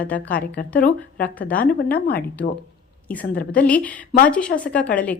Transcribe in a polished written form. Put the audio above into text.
ಕಾರ್ಯಕರ್ತರು ರಕ್ತದಾನವನ್ನ ಮಾಡಿದ್ರು. ಈ ಸಂದರ್ಭದಲ್ಲಿ ಮಾಜಿ ಶಾಸಕ ಕಳಲೆ.